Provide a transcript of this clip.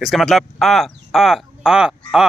इसका मतलब आ आ आ आ।